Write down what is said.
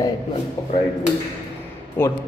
Надо поправить будет. Вот.